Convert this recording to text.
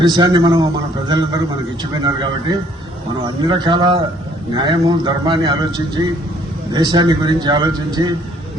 దేశాన్ని మనం మన ప్రజలందరూ మనకి ఇచ్చిపోయినారు కాబట్టి మనం అన్ని రకాల న్యాయము, ధర్మాన్ని ఆలోచించి, దేశాన్ని గురించి ఆలోచించి.